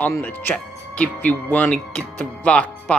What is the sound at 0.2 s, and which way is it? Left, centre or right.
Speech, left.